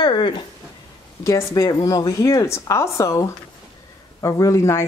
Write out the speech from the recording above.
Third guest bedroom over here. It's also a really nice